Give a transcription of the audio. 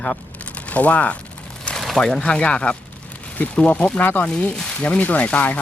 ครับ เพราะว่า ปล่อยค่อนข้างยากครับ10ตัวครบนะตอนนี้ยังไม่มีตัวไหนตายครับ